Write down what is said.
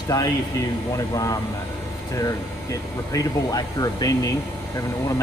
Day, if you want to get repeatable, accurate bending, have an automatic.